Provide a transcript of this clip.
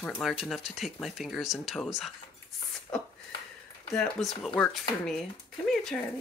Weren't large enough to take my fingers and toes off. So that was what worked for me. Come here, Charlie.